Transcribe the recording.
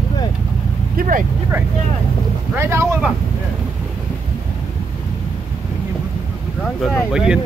Keep right, keep right. Yeah. Right that whole back. Yeah. Don't know, but he in.